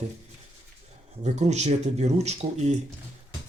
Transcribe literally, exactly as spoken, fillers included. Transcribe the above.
Викручує тобі ручку і.